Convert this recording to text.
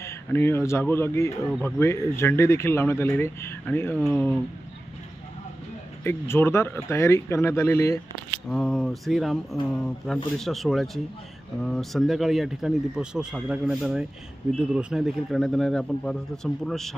आणि जागोजागी भगवे झेंडे देखील लावण्यात आलेले आणि एक जोरदार तयारी करण्यात आलेली आहे श्रीराम प्राणप्रतिष्ठा सोहळ्याची. संध्याकाळी या ठिकाणी दीपोत्सव साजरा करण्यात येणार आहे. विद्युत रोषणाई देखील करण्यात येणार आहे. आपण पाहत असाल संपूर्ण.